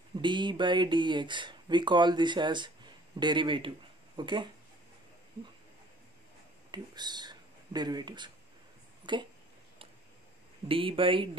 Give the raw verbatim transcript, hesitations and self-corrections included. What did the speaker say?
D by dx, we call this as derivative. Okay, derivatives. Okay, d by.